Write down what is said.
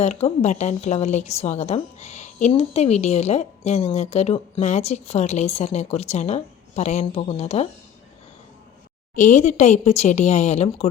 എല്ലാവർക്കും but and ഫ്ലവറിലേക്ക് സ്വാഗതം. ഇന്നത്തെ വീഡിയോയിൽ ഞാൻ നിങ്ങൾക്കൊരു മാജിക് ഫെർട്ടിലൈസറിനെ കുറിച്ചാണ് പറയാൻ പോകുന്നത്. ഏത് ടൈപ്പ് ചെടിയായാലും.